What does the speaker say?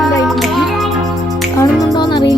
കാണുന്നുണ്ടോന്നറിയില്ല.